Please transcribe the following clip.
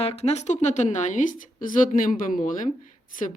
Так, наступна тональність з одним бемолем – це